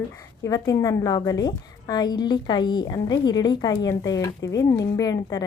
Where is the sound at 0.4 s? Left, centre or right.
Centre.